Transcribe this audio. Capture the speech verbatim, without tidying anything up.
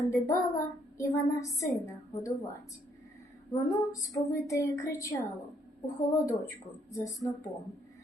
Шкандибала Івана сина годувать. Воно сповитеє кричало у холодочку за снопом.